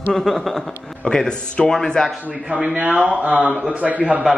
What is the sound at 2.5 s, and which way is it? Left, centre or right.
Speech, right.